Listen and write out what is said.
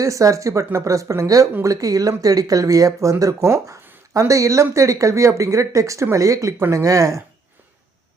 Search பட்டனை press பண்ணுங்கள். உங்களுக்கு இல்லம் தேடி கல்வி ஆப் வந்திருக்கும். அந்த இல்லம் தேடி கல்வி அப்படிங்கிற டெக்ஸ்ட் மேலேயே கிளிக் பண்ணுங்கள்.